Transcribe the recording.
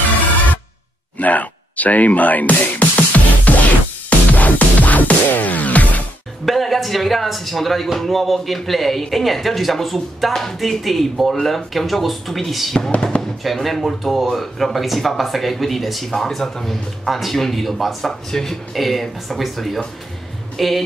Now, say my name. Bene ragazzi, siamo i Granas e siamo tornati con un nuovo gameplay. E niente, oggi siamo su Tag the Table, che è un gioco stupidissimo. Cioè non è molto roba che si fa, basta che hai due dita e si fa. Esattamente. Anzi, un dito basta. Sì. E basta questo dito. E